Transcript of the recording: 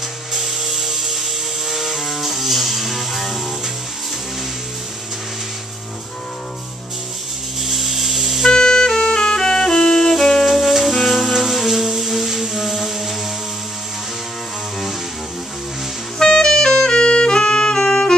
(no speech)